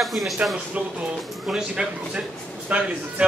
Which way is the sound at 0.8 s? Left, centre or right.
Right.